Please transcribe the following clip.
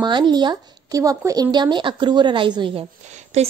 मान लिया कि वो आपको इंडिया में अक्रू और अराइज हुई है। तो।